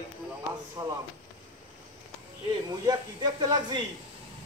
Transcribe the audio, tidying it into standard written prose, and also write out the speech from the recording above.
আসসালাম। এ মুইয়া কি দেখতে লাগছি?